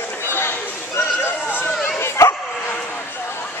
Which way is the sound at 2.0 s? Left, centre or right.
Left.